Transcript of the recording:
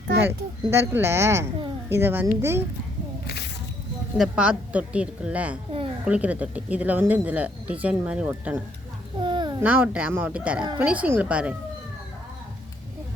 இந்த இருக்குல்ல, இதை வந்து இந்த பாத் தொட்டி இருக்குல்ல, குளிக்கிற தொட்டி, இதில் வந்து இதில் டிசைன் மாதிரி ஒட்டணும். நான் ஒட்டுறேன், அம்மா ஒட்டி தரேன். ஃபினிஷிங்கில் பாரு.